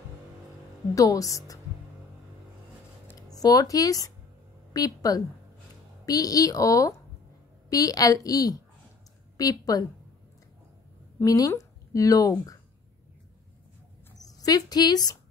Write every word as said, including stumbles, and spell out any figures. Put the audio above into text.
दोस्त। Fourth is people, P E O P L E, people, meaning लोग। Fifth is.